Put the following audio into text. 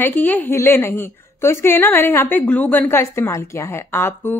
है कि ये हिले नहीं, तो इसके लिए ना मैंने यहाँ पे ग्लू गन का इस्तेमाल किया है। आप